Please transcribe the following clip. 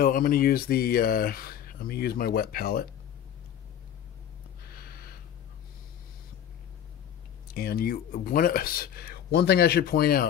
So I'm going to use my wet palette. And one thing I should point out.